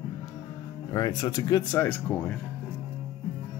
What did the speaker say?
All right, so it's a good size coin.